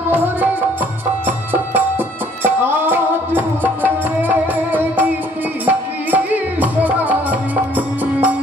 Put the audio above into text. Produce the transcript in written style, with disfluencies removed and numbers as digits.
आज उतरेगी पीकी सवारी।